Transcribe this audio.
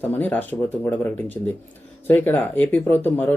రాష్ట్ర ప్రభుత్వం కూడా ప్రకటించింది. సో ఇక్కడ ఏపీ ప్రభుత్వం మరో